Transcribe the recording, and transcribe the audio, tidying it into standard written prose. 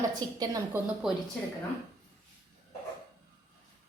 Chicken നമുക്കൊന്ന് പൊരിച്ചെടുക്കണം.